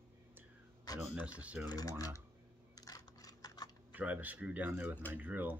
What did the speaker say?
I don't necessarily want to drive a screw down there with my drill.